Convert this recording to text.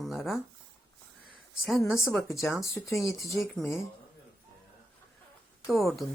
Onlara. Sen nasıl bakacaksın? Sütün yetecek mi? Doğurdun.